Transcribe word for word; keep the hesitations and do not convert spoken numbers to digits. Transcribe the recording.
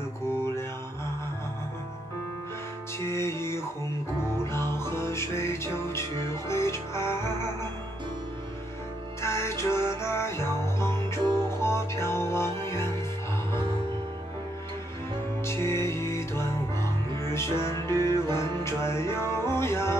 估量。借一泓古老河水，九曲回肠，带着那摇晃烛火飘往远方。借一段往日旋律，婉转悠扬。